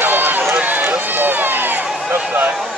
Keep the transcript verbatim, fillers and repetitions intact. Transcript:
Left side.